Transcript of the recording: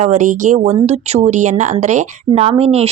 ಅವರಿಗೆ ಒಂದು ಚೂರಿಯನ್ನ ಅಂದರೆ ನಾಮಿನೇಷನ್.